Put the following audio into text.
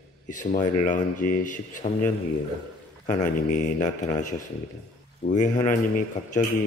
이스마엘을 낳은 지 13년 후에 하나님이 나타나셨습니다. 왜 하나님이 갑자기